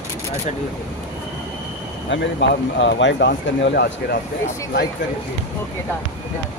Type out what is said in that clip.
अच्छा ठीक है। मैं मेरी वाइफ डांस करने वाले आज के रात पे, लाइक करिए। Okay, done.